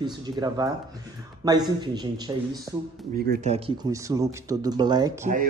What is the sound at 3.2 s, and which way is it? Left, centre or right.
Speech, right.